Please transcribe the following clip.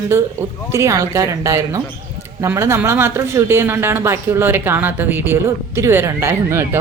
ഒത്തിരി ആൾക്കാരുണ്ടായിരുന്നു. നമ്മളെ മാത്രം ഷൂട്ട് ചെയ്യുന്നതുകൊണ്ടാണ് ബാക്കിയുള്ളവരെ കാണാത്ത. വീഡിയോയിൽ ഒത്തിരി പേരുണ്ടായിരുന്നു കേട്ടോ.